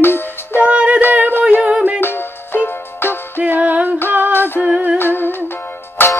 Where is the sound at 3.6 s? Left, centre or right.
Right.